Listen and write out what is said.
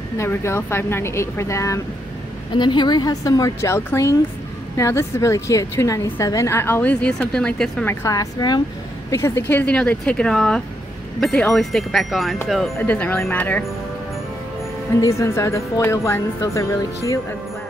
And there we go, $5.98 for them. And then here we have some more gel clings. Now this is really cute, $2.97. I always use something like this for my classroom because the kids, you know, they take it off, but they always stick it back on, so it doesn't really matter. And these ones are the foil ones. Those are really cute as well.